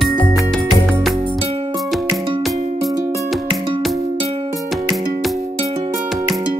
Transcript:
(no speech)